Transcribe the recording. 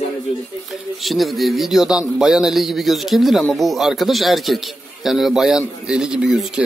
Şimdi videodan bayan eli gibi gözükebilir ama bu arkadaş erkek. Yani öyle bayan eli gibi gözüküyor.